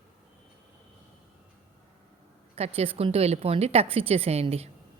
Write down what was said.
Cut చేసుకుంటూ వెళ్ళిపోండి. Tux ఇచ్చేసేయండి.